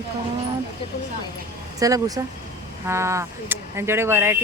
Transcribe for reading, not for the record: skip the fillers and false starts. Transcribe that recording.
चला घुसा. हां, त्यांच्याकडे व्हरायटी.